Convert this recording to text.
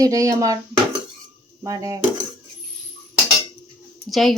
এটাই আমার মানে যাই।